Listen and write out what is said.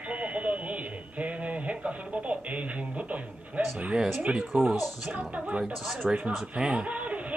So yeah, it's pretty cool. It's just like just straight from Japan.